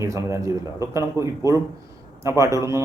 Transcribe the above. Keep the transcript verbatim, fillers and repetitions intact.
സംവിധാനം ചെയ്തിട്ടുള്ളത്. അതൊക്കെ നമുക്ക് ഇപ്പോഴും ആ പാട്ടുകളൊന്നും.